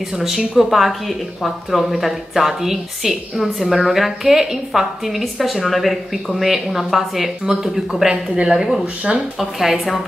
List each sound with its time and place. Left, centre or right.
0.1 s a woman's voice: centre
9.4 s speech: centre